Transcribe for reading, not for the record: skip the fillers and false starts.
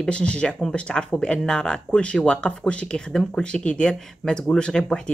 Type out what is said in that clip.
باش نشجعكم باش تعرفوا بان راه كلشي واقف، كلشي كيخدم، كلشي كيدير، ما تقولوش غير بوحدي.